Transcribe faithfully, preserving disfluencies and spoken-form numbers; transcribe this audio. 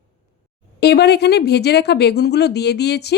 এবার এখানে ভেজে রাখা বেগুনগুলো দিয়ে দিয়েছি।